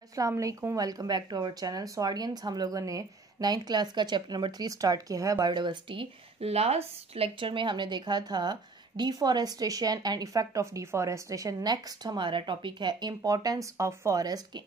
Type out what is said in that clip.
अस्सलाम वालेकुम, welcome back to our channel. So audience, हम लोगों ने 9th class का chapter number 3 start किया है, biodiversity. Last lecture में हमने देखा था deforestation and effect of deforestation. Next हमारा टॉपिक है importance of forest की।